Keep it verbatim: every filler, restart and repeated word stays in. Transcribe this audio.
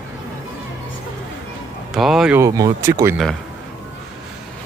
다 요 뭐 찍고 있네.